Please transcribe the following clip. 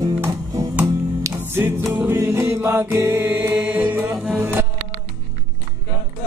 සිතුවිලි මගේ.